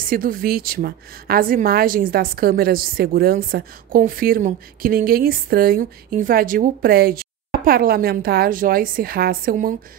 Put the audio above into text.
Sido vítima. As imagens das câmeras de segurança confirmam que ninguém estranho invadiu o prédio. A parlamentar Joyce Hasselmann